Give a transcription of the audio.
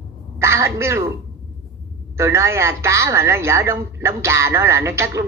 Cá hết biết luôn. Tôi nói cá mà nó dở đống trà nó là nó chất.